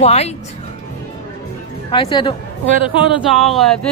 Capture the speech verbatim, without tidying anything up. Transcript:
White. I said where the colors are. Uh,